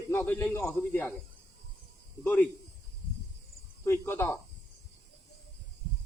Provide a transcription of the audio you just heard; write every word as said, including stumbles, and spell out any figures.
নধরলে কিন্তু অসুবিধা আগে। দড়ি তুই কত।